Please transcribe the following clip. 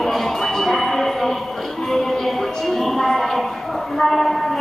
小田急線、西武線、銀河線、越谷。